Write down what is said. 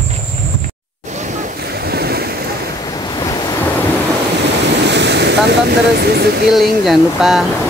Tonton terus Isu Killing, jangan lupa.